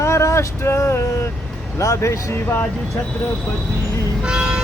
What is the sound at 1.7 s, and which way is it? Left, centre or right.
Speech, left.